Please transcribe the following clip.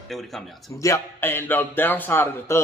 That what it come down to. Yep. And the downside of the